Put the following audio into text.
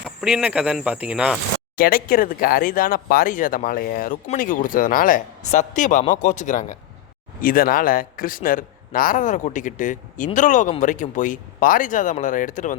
அப்படி என்ன கதைன்னு பார்த்தீங்கன்னா, கிடைக்கிறதுக்கு அரிதான பாரிஜாத மாலையை ருக்மணிக்கு கொடுத்ததுனால சத்யபாமா கோச்சுக்கிறாங்க. இதனால் கிருஷ்ணர் நாரதரை கூட்டிக்கிட்டு இந்திரலோகம் வரைக்கும் போய் பாரிஜாத மலரை எடுத்துகிட்டு.